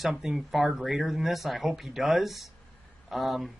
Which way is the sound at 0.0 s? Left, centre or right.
Centre.